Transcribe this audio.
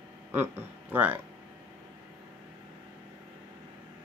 Mm-mm. Right.